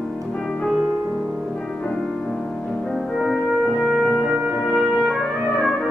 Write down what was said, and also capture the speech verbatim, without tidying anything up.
(no speech)